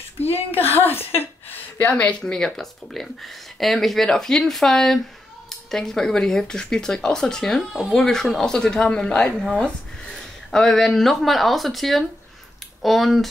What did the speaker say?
Spielen gerade. Wir haben ja echt ein mega Platzproblem. Ich werde auf jeden Fall, denke ich mal, über die Hälfte Spielzeug aussortieren, obwohl wir schon aussortiert haben im alten Haus. Aber wir werden nochmal aussortieren und